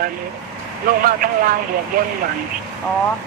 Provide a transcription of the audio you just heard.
ลงมาข้างล่างบวกบนมัน อ๋อ